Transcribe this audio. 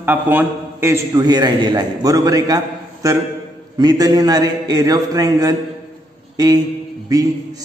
Upon S2 हे राहिलेलं आहे, बरोबर आहे का? तर मी इथं लिहिणार आहे area of triangle ABC.